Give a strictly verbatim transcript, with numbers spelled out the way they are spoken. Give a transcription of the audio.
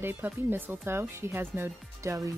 Puppy Mistletoe. She has no W.